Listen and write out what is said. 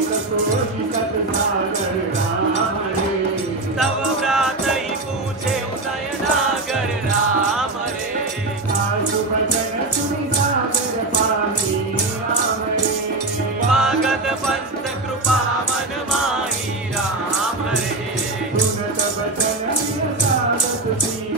सोई सत सागर राम रे। तव व्रात ही पूछे नयनागर राम रे। आशु बचन सुनि सागर पाही राम रे। मागध पंथ कृपा मन माही राम रे। सुनत बचन सागत।